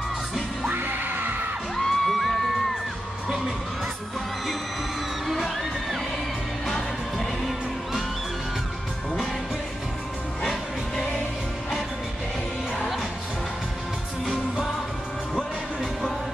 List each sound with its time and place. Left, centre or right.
0.7 s music: right
1.8 s music: centre
5.2 s music: centre
15.3 s music: centre